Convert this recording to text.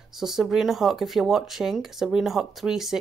So Sabrina Hoque, if you're watching, Sabrina Hoque 36.